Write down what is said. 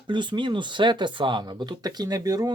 Плюс-мінус все те саме, бо тут такий набір.